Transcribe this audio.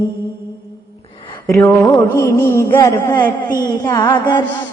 Rohini ഗർഭത്തിലാകർഷ.